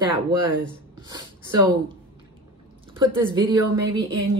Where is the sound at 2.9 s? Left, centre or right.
Centre.